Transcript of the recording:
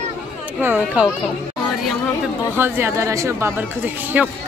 हाँ खाओ खाओ। और यहाँ पे बहुत ज़्यादा रश है। बाबर को देखिए।